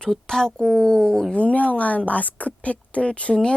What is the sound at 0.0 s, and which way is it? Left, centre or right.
Speech, centre.